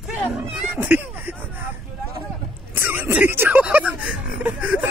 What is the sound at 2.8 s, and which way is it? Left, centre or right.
Speech, right.